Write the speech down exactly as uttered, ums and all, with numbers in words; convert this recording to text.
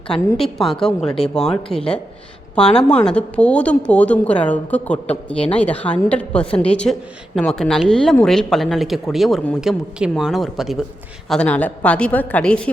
கண்டிப்பாக உங்களுடைய வாழ்க்கையில் பணமானது போதும் போதுங்கிற அளவுக்கு கொட்டும். ஏன்னா இது ஹண்ட்ரட் பர்சன்டேஜ் நமக்கு நல்ல முறையில் பலனளிக்கக்கூடிய ஒரு மிக முக்கியமான ஒரு பதிவு. அதனால் பதிவை கடைசி.